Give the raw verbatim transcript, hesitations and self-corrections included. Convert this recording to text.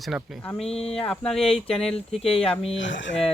আপনি? আমি আপনার এই চ্যানেল থেকেই আমি।